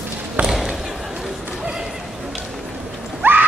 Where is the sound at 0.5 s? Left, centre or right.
Centre.